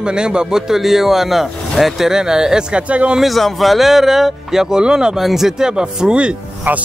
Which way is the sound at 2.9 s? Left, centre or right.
Right.